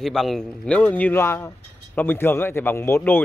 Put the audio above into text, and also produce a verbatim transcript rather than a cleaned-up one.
Thì bằng nếu như loa loa bình thường ấy thì bằng một đôi.